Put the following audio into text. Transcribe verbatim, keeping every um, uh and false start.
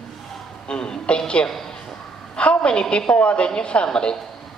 Mm, thank you. How many people are there in your family?